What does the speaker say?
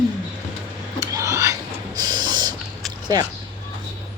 แซ่บ